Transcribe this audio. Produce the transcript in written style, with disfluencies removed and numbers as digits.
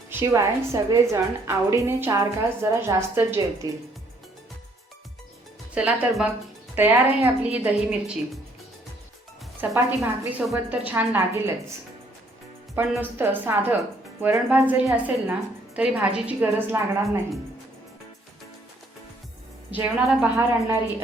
शिवाय सगळेजण आवडीने चार घास जरा जास्तच जेवतील. चला तर मग, तयार आहे आपली ही दही मिरची. चपाती भाकरीसोबत तर छान लागेलच, पण नुसतं साधं वरण भात जरी असेल ना तरी भाजीची गरज लागणार नाही. जेवणाला बहार आणणारी.